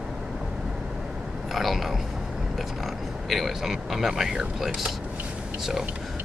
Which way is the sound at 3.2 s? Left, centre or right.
Centre.